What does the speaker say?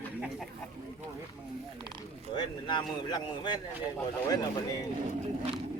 เห็นหน้ามือหลังมือแม่นบ่เห็นเอาคนนี้